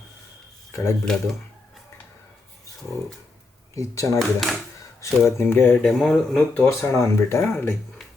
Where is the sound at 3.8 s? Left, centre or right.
Left.